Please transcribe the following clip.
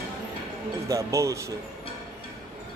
What's that bullshit?